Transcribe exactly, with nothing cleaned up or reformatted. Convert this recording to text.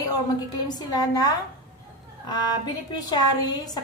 Or magki-claim sila na uh, beneficiary sa